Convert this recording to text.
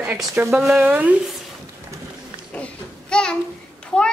Extra balloons. Then pour